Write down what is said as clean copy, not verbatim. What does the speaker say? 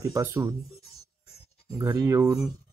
पासून घरी येऊन.